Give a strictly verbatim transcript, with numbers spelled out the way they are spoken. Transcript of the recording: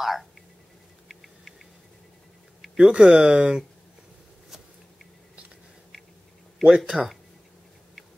You can wake up.